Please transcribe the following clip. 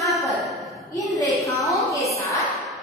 पर इन रेखाओं के साथ।